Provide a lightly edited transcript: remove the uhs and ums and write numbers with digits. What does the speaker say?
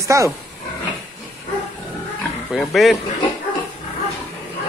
Estado. Como pueden ver.